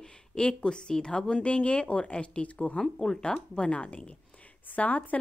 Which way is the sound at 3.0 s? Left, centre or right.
Centre.